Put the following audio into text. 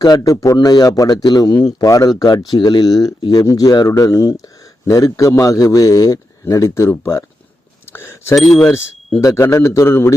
காட்டு பொன்னையா படத்திலும் பாடல் காட்சிகளில் எம்ஜிஆருடன் நெருக்கமாகவே நடித்திருப்பார். சரிவர்ஸ், இந்த கண்டனத்துடன்.